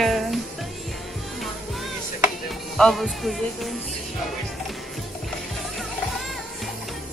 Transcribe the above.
Ovos cozidos.